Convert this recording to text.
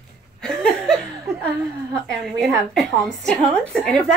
And we have palm stones. And if